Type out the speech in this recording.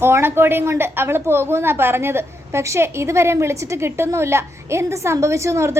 ഓണക്കോടിയും കൊണ്ട് അവൾ പോകുമെന്നാ പറഞ്ഞത്. പക്ഷേ ഇതുവരെ വിളിച്ചിട്ട് കിട്ടുന്നുമില്ല. എന്ത് സംഭവിച്ചു എന്നോർത്ത്.